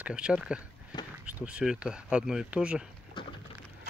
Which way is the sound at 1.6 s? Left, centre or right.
Centre.